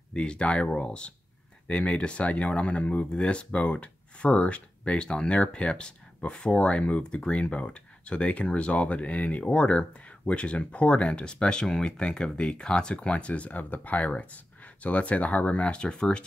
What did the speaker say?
these die rolls. They may decide, you know what, I'm going to move this boat first based on their pips before I move the green boat. So they can resolve it in any order, which is important, especially when we think of the consequences of the pirates. So let's say the harbor master first.